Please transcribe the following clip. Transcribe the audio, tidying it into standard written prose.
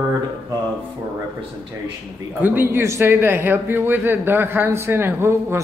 Above for a representation of the upper. Who did you say that helped you with it? Doug Hansen and who?